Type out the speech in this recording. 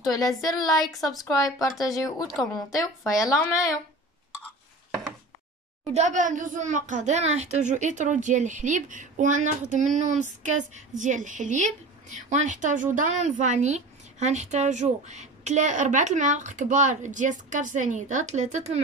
على زر like، subscribe، partager وتكومونتيو. فيلا معايا. ودابا ندوزو المقادير. غنحتاجو ايترو ديال الحليب وغناخد منه نص كاس ديال الحليب، وغنحتاجو دانون vanille، غنحتاجو 4 المعالق كبار ديال سكر سنيده، 3.